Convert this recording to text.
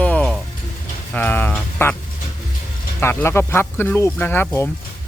ก็ ตัดแล้วก็พับขึ้นรูปนะครับผม